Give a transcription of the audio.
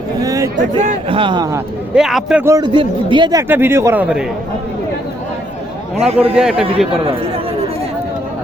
এই তো হ্যাঁ হ্যাঁ হ্যাঁ, এই আপনার গরু দিয়ে দিয়ে একটা ভিডিও করা যাবে রে, ওনার গরু দিয়ে একটা ভিডিও করা যাবে।